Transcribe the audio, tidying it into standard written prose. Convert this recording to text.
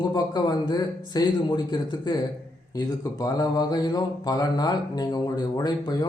உங்கள் பக்கம் வந்து செய்து முடிக்கிறதுக்கு இதுக்கு பல வகையிலும் பல நாள் நீங்கள் உங்களுடைய உழைப்பையும்.